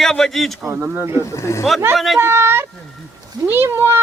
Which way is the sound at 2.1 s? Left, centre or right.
Right.